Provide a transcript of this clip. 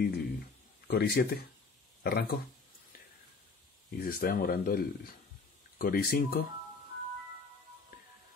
El Core i7 arrancó y se está demorando el Core i5.